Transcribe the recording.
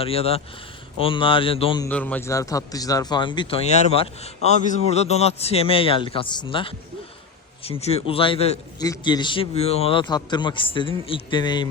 Ya da onun haricinde dondurmacılar, tatlıcılar falan bir ton yer var. Ama biz burada donat yemeye geldik aslında. Çünkü uzayda ilk gelişi bir ona da tattırmak istedim. İlk deneyim.